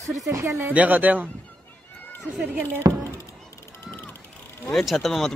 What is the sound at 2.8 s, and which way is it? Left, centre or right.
Speech, right.